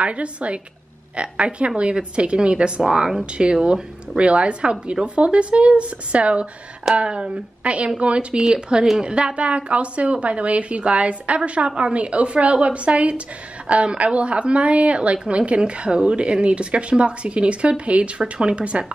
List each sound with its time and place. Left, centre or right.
0.0 s a woman's voice: right
2.8 s a woman's voice: right
7.6 s a woman's voice: right
8.4 s speech: right
9.0 s a woman's voice: right